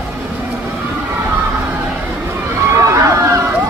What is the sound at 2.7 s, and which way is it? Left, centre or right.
Run, right.